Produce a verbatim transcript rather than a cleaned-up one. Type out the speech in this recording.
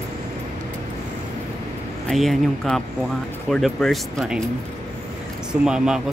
Ayan yung kapwa. For the first time, sumama ako.